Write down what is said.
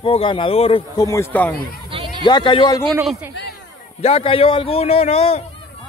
Ganador, ¿cómo están? ¿Ya cayó alguno? ¿Ya cayó alguno, no?